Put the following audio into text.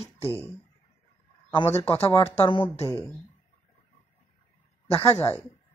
আমাদের কথাবার্তার মধ্যে দেখা যায়।